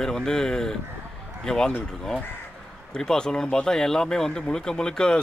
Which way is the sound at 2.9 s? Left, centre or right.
Centre.